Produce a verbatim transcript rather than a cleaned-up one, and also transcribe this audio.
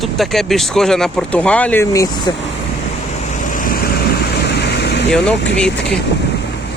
Тут таке більш схоже на Португалію місце. І воно квітки.